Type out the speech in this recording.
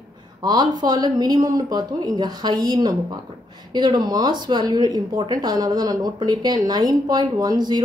ஆல்ஃபாவில் மினிமம்னு பார்த்தோம், இங்கே ஹைன்னு நம்ம பார்க்குறோம். இதோட mass value important, அதனால தான் நான் நோட் பண்ணியிருக்கேன். 9.10.